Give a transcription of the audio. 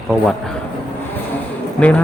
ประวัติ นี่นะ